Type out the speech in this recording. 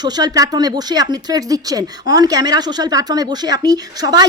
Social প্ল্যাটফর্মে বসে আপনি থ্রেটস দিচ্ছেন, on camera social প্ল্যাটফর্মে বসে আপনি সবাই।